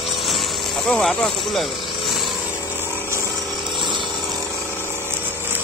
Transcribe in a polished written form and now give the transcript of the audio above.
আঁতৰা আঁতৰা, চকুত লাগিব।